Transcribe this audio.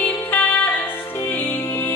Palestine.